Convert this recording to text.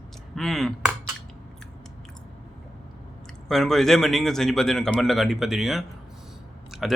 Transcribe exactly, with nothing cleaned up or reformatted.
ம் இப்போ இதே மாதிரி நீங்கள் செஞ்சு பார்த்து எனக்கு கமெண்ட்டில் கண்டிப்பாக தெரியும். அதே.